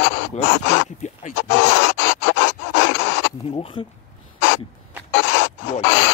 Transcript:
Cuidado com a espinha aqui, pia. Ai. Porra. Dói.